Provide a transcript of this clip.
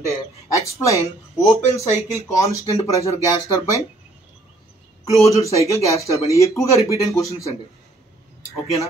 అంటే explain open cycle constant pressure gas turbine, closed cycle gas turbine. ఎక్కువగా repeat అయిన questions అండి, ఓకేనా.